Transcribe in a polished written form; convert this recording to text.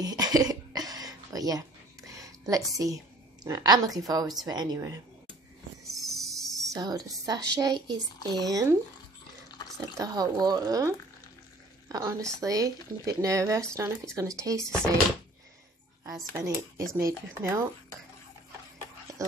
But yeah, let's see. I'm looking forward to it anyway. So the sachet is in. Set the hot water. I honestly, I'm a bit nervous. I don't know if it's going to taste the same as when it is made with milk. It